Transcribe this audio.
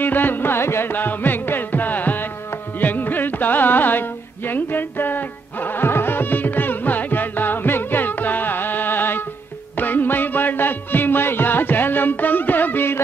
வீரன் மகளாம் எங்கள் தாய், எங்கள் தாய், எங்கள் தாய், வீரன் மகளாம் எங்கள் தாய். பெண்மை வளர்ச்சிமையாச்சலம் தந்த வீர.